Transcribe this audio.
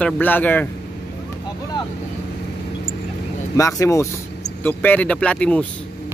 Vlogger Maximus to Perry the Platimus.